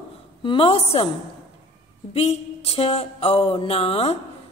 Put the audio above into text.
मौसम, बिछौना।